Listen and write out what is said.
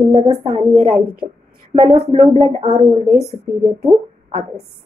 ഉന്നത സ്ഥാനീയരായിരിക്കും. Men of blue blood are always superior to others.